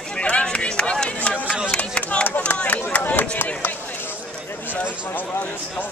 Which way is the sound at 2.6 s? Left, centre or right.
Left.